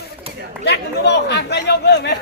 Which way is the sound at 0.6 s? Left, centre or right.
Left.